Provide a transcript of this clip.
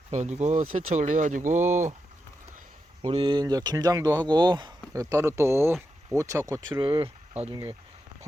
그래가지고 세척을 해가지고 우리 이제 김장도 하고 따로 또 5차 고추를 나중에.